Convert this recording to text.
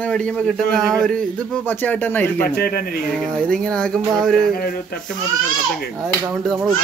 മേടിക്കുമ്പോൾ കിട്ടുന്ന ആ ഒരു ഇതിപ്പോ പച്ചയായിട്ട് തന്നെ ഇരിക്കുന്നത്. പച്ചയായിട്ട് തന്നെ ഇരിക്കുന്നത്. ഇതിങ്ങനെ ആക്കുമ്പോൾ ആ ഒരു തട്ടുമുട്ട് ശബ്ദം കേൾക്കും. ആ ഒരു സൗണ്ട് നമ്മൾ.